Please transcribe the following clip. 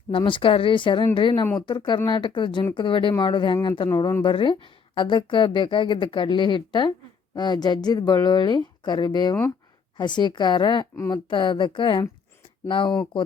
ನಮಸ್ಕಾರ ರೀ, ಶರಣ್ ರೀ. ನಮ್ಮ ಉತ್ತರ ಕರ್ನಾಟಕದ ಜುನ್ಕದ ವಡೆ ಮಾಡೋದು ಹೆಂಗಂತ ನೋಡೋಣ ಬರ್ರಿ. ಅದಕ್ಕೆ ಬೇಕಾಗಿದ್ದ ಕಡಲೆ ಹಿಟ್ಟು, ಜಜ್ಜಿದ ಬೆಳ್ಳುಳ್ಳಿ, ಕರಿಬೇವು, ಹಸಿ ಖಾರ ಮತ್ತು ಅದಕ್ಕೆ ನಾವು.